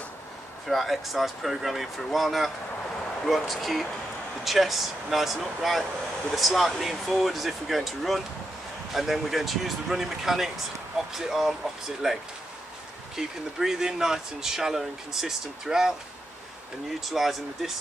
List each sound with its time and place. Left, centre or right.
0.7 s speech: centre
17.0 s speech: centre